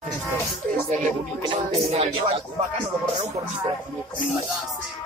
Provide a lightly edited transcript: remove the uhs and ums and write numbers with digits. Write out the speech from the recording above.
Bacano, lo borraron por mí.